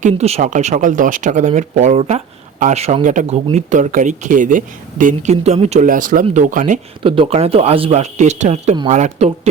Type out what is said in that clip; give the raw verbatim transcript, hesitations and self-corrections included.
কিন্তু সকাল সকাল দশ টাকা দামের পরোটা আর সঙ্গে একটা ঘুগনির তরকারি খেয়ে দে দেন কিন্তু আমি চলে আসলাম দোকানে। তো দোকানে তো আসবার টেস্টটা হচ্ছে মারাত্মক।